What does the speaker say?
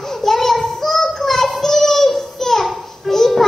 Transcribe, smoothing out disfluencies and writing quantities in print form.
Я в лесу красивее всех. И